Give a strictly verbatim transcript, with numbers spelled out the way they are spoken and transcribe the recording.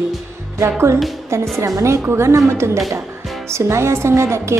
రకుల్ తన శ్రమను ఎక్కువగా నమ్ముతుందట. సునాయాసంగా దక్కే.